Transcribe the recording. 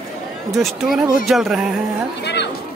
जो स्टोन है बहुत जल रहे हैं यार।